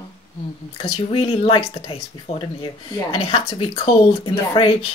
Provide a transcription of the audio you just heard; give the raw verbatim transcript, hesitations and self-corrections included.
Because you really liked the taste before, didn't you? Yeah. And it had to be cold in the Yeah. fridge.